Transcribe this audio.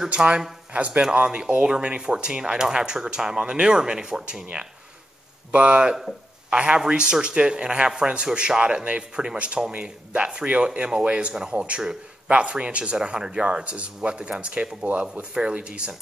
Time has been on the older Mini 14. I don't have trigger time on the newer Mini 14 yet. But I have researched it, and I have friends who have shot it, and they've pretty much told me that 3 MOA is going to hold true. About 3 inches at 100 yards is what the gun's capable of with fairly decent